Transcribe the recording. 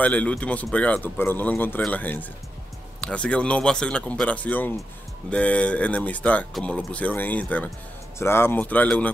El último Supergato, pero no lo encontré en la agencia. Así que no va a ser una comparación de enemistad como lo pusieron en Instagram. Será mostrarle una